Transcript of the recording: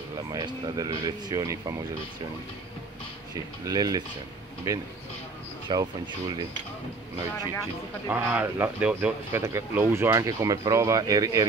La maestra delle lezioni, famose lezioni. Sì, le lezioni. Bene. Ciao fanciulli. Noi cicci. Ah, aspetta che lo uso anche come prova e.